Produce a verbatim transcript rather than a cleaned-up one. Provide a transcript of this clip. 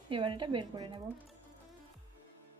এবার এটা বের করে নেব।